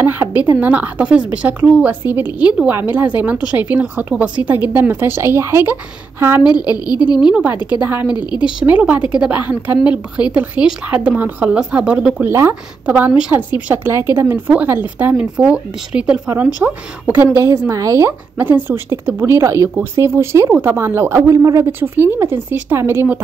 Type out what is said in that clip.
أنا حبيت ان أنا احتفظ بشكله واسيب الايد واعملها زي ما أنتم شايفين. الخطوة بسيطة جدا ما فيهاش اي حاجة. هعمل الايد اليمين وبعد كده هعمل الايد الشمال، وبعد كده بقى هنكمل بخيط الخيش لحد ما هنخلصها برضو كلها. طبعا مش هنسيب شكلها كده من فوق، غلفتها من فوق بشريط الفرنشه وكان جاهز معايا. ما تنسوش تكتبوا لي رأيكم، save و share، وطبعا لو أول مرة بتشوفيني ما تنسيش تعملي متابعه.